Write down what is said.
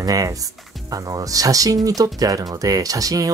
ね、写真に撮ってあるので、写真を